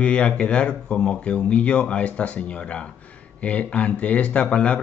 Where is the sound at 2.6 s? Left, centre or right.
Centre.